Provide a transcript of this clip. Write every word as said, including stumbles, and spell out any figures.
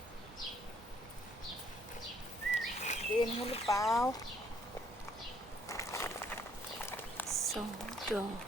เดินหรือเปล่า สองดอก